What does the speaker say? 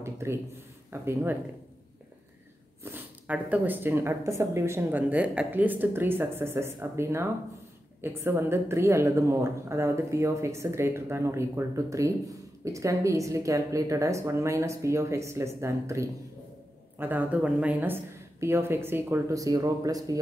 43 அப்படின்னு வருது. அடுத்த கொஸ்டின், அடுத்த சப்டிவிஷன் வந்து at least three successes அப்படின்னா எக்ஸ் வந்து த்ரீ அல்லது மோர், அதாவது P of x greater than or equal to 3, which can be easily calculated as 1 minus p of x less than 3, அதாவது 1 minus p of x equal to 0 plus p.